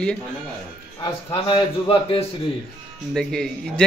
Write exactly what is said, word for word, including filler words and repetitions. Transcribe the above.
आज खाना है जुबा केसरी। देखिए।